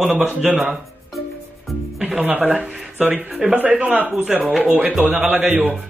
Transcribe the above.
Ako nabash dyan, ha. Ay, oo nga pala. Sorry. Eh, basta ito nga po, sir, oh. Oh, ito, nakalagay, oh.